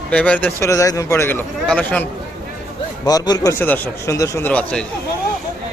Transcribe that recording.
ব্যাপারীদের চলে যায়, ধুম পড়ে গেল। কালেকশন ভরপুর করছে দর্শক, সুন্দর সুন্দর বাচ্চা এই যে।